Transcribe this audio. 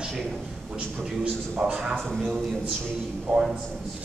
Which produces about 500,000 3D points in